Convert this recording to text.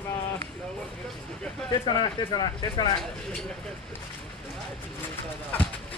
手つかない、手つかない、手つかない。